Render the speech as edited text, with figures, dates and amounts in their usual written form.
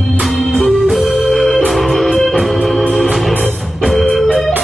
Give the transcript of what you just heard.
(no speech)